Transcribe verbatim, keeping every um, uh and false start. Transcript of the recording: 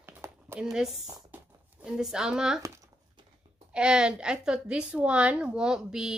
in this in this Alma, and I thought this one won't be.